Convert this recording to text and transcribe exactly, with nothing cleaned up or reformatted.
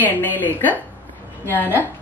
എണ്ണയിലേക്ക് ഞാൻ